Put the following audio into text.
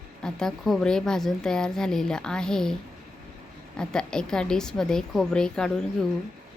आता खोबरे भाजून तयार झालेलं आहे. आता एका डिशमध्ये खोबरे काढून घेऊ.